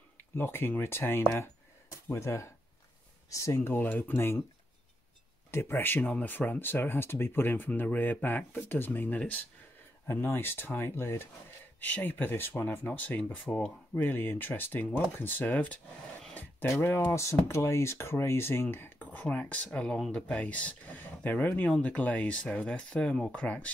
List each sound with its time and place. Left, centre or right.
0.4 s speech: left
2.0 s speech: left
3.5 s speech: left
5.5 s speech: left
11.8 s speech: left
16.8 s speech: left
17.1 s speech: left